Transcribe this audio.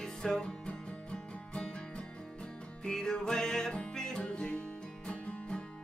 So, Peter went.